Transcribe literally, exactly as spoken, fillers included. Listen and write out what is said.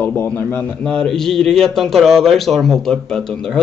Men när girigheten tar över så har de hållit öppet under.